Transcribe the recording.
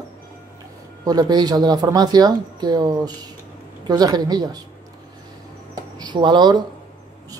Pues le pedís al de la farmacia que os dé jeringuillas. Su valor